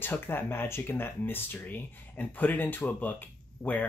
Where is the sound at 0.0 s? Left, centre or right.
Left.